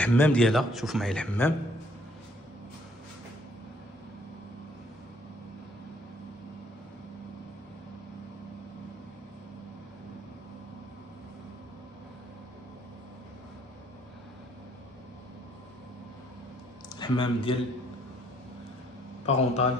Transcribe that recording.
الحمام ديالها، شوف معايا الحمام. الحمام ديال parental.